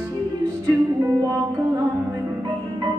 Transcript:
You used to walk along with me.